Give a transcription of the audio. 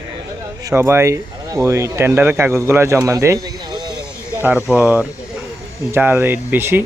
সবাই ওই টেন্ডারের কাগজগুলো জমা দেয়, তারপর যার রেট বেশি।